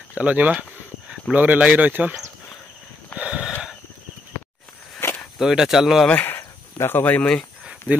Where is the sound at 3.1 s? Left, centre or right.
Right.